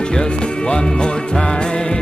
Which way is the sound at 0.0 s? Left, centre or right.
Left.